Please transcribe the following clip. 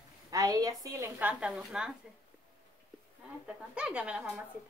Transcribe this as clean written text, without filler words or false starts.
A ella sí le encantan los nances. Téngamela, mamacita.